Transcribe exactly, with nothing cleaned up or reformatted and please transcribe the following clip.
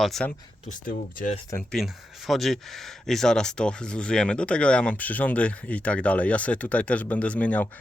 Palcem, tu z tyłu, gdzie ten pin wchodzi, i zaraz to zluzujemy. Do tego ja mam przyrządy i tak dalej. Ja sobie tutaj też będę zmieniał.